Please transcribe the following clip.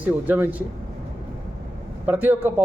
ఉద్యమించి ప్రతి ఒక్క.